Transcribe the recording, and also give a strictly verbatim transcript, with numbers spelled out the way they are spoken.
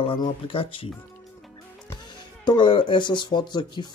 Lá no aplicativo. Então, galera, essas fotos aqui.